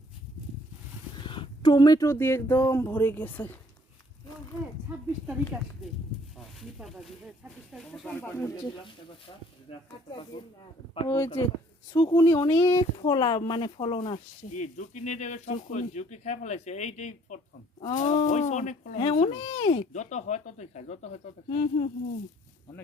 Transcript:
Tomato দিয়ে একদম ভরে গেছে। হ্যাঁ, 26 তারিখ আসবে নিপা বাবি। হ্যাঁ, 26 তারিখ সোমবার। ওই যে শুকুনি অনেক ফলা, মানে ফলন আসছে। কি ঝুঁকি নিয়ে দেবে সব ঝুঁকি খায় ফেলাইছে, এইটাই প্রথম। ও হইছে অনেক ফলন। হ্যাঁ, অনেক। যত হয় ততই খায়, যত হয় ততই। হুম হুম হুম।